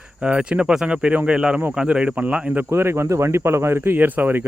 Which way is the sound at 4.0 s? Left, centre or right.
Right.